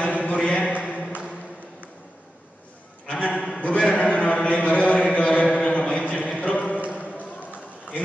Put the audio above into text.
மதிப்புக்குரிய அண்ணன் குபேரன் அண்ணன் அவர்களை வருக வருகின்ற வரவேற்பு நாங்கள் மகிழ்ச்சி அடைகின்றோம்.